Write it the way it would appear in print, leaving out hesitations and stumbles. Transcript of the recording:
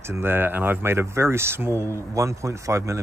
In there, and I've made a very small 1.5mm